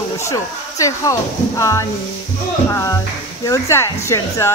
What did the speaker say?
武术，最后你留在选择。